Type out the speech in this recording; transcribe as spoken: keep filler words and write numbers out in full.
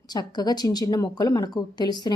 చక్కగా చిన్న చిన్న మొక్కలు మనకు తెలుస్తున్నాయి.